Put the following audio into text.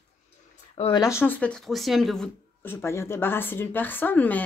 La chance peut-être aussi même de vous, je ne veux pas dire débarrasser d'une personne, mais